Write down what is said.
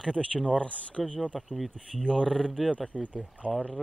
Je to ještě Norsko, že jo, takový ty fjordy a takový ty hory.